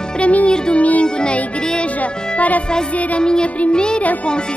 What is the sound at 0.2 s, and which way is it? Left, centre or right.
Speech, left.